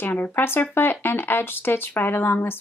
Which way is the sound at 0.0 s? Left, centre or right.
Left.